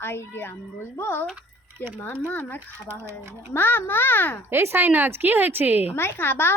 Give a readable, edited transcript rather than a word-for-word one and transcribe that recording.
Idea আমি বলবো যে মা মা আমার খাওয়া হয়ে গেছে, মা মা। এই সাইনাজ, কি হয়েছে? আমার খাওয়া।